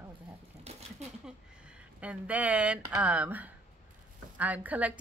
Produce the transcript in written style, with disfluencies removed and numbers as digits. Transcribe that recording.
I was a happy camper. And then I'm collecting.